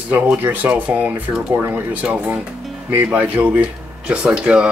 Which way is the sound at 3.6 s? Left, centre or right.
Centre.